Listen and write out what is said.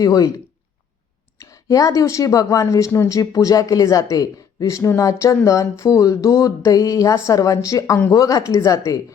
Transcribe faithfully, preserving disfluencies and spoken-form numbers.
होईल. या दिवशी भगवान विष्णूंची पूजा केली जाते. विष्णूंना चंदन, फूल, दूध, दही ह्या सर्वांची आंघोळ घातली जाते.